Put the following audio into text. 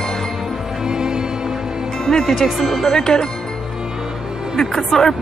Ne diyeceksin onlara Kerem? Bir kız var.